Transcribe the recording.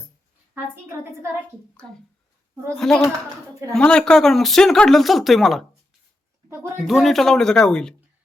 आज किंकरा त्याचं करा की काम. रोज आला का? कुठं फिरायला. मला एक काय काढ, मग शेण काढलेलं चालतंय मला. त्या गुरांचं दोन इटा लावले तर काय होईल?